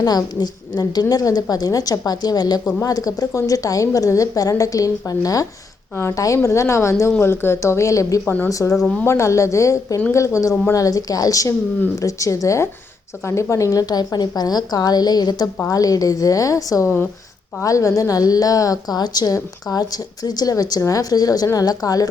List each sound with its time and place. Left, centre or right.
0.0 s a woman's voice: left